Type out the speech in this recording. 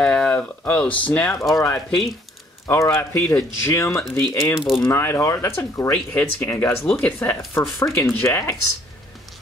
Have, oh snap, RIP. RIP to Jim the Anvil Neidhart. That's a great head scan, guys. Look at that. For freaking Jakks.